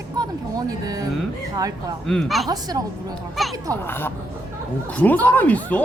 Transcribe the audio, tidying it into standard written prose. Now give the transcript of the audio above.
치과든 병원이든 다 알 거야. 아가씨라고 부르는 사람 커피타워. 오, 그런 사람이 있어?